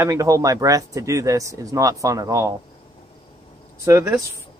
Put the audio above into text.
Having to hold my breath to do this is not fun at all. So this